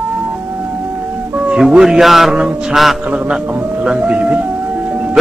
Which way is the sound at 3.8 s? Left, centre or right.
Centre.